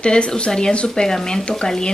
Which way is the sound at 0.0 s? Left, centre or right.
Left.